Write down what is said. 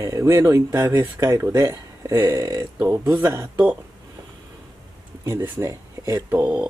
上のインターフェース回路で、ブザーと、ですね、